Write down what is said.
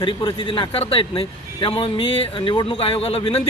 खरी परिस्थिती नाकारता येत नाही. त्यामुळे मी निवडणूक आयोगाला विनंती.